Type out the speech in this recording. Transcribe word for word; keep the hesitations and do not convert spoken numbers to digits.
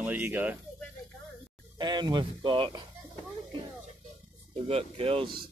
Let you go. And we've got we've got girls.